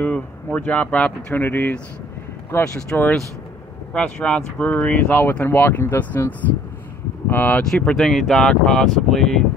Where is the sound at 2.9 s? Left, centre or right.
Left.